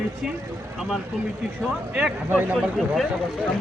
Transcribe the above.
আমার কমিটি সহ এক।